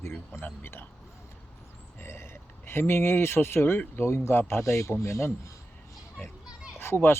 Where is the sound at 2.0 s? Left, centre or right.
Left.